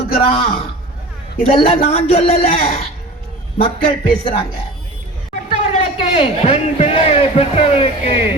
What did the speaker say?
கொடுக்கிறான். இதெல்லாம் நான் சொல்லல, மக்கள் பேசுறாங்க. பெற்றவர்களுக்கு, பெண் பிள்ளைகளை பெற்றவர்களுக்கு.